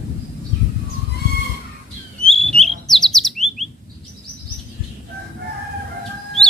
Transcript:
(no speech)